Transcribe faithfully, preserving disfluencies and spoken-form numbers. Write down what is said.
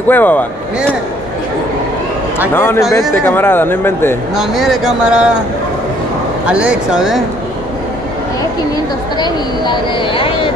Cueva, va. Mire. Aquí está, No, no invente, mire. Camarada, no invente. No, mire, camarada. Alexa, ¿ve? Es quinientos tres y la de...